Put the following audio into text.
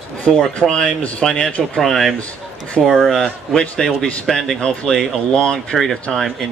For crimes, financial crimes, for which they will be spending hopefully a long period of time in.